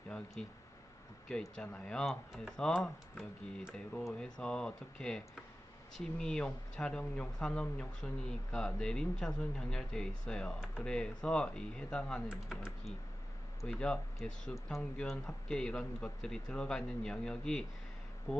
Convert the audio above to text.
여기 묶여 있잖아요. 해서 여기대로 해서 어떻게 취미용, 촬영용, 산업용 순이니까 내림차순 정렬되어 있어요. 그래서 이 해당하는 여기 보이죠? 개수, 평균, 합계 이런 것들이 들어가 있는 영역이.